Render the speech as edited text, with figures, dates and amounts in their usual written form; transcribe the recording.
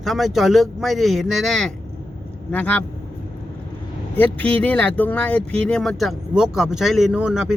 ถ้าไม่เจาะลึกไม่ได้เห็นแน่ๆนะครับ SP นี่แหละตรงหน้า SP เนี่ยมันจะวกกลับไปใช้เลนโน้นนะพี่